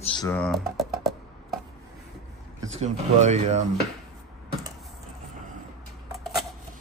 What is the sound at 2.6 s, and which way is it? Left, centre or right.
Speech, right.